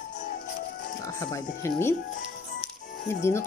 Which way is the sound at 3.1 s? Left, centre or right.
Centre.